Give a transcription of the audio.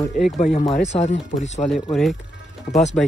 और एक भाई हमारे साथ हैं पुलिस वाले, और एक अब्बास भाई।